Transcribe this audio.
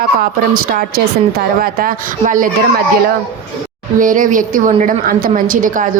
కాపురం స్టార్ట్ చేసిన తర్వాత వాళ్ళిద్దరి మధ్యలో వేరే వ్యక్తి ఉండడం అంత మంచిది కాదు.